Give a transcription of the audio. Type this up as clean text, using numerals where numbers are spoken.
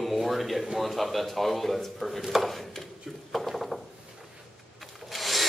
More to get more on top of that toggle, that's perfectly fine. Sure.